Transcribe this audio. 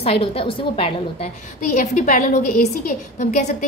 Side होता है उससे वो पैरेलल होता है। तो ये FD parallel हो गया AC के, तो हम कह सकते हैं।